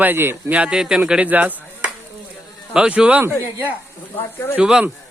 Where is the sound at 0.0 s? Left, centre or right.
Right.